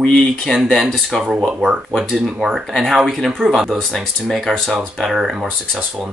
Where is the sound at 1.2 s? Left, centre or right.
Centre.